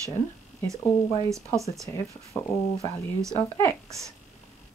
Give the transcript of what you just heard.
Is always positive for all values of x.